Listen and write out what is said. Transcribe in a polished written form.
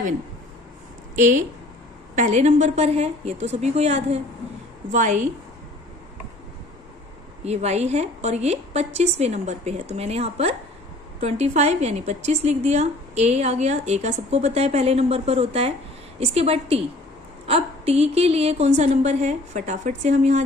ए पहले नंबर पर है, ये तो सभी को याद है। वाई, ये वाई है और ये 25वें नंबर पे है, तो मैंने यहाँ पर 25 यानी 25 लिख दिया। ए आ गया, ए का सबको पता है पहले नंबर पर होता है। इसके बाद टी, अब टी के लिए कौन सा नंबर है, फटाफट से हम यहाँ।